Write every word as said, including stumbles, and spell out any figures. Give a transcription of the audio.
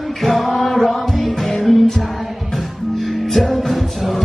ขอร้องให้เห็นใจ เธอก็ท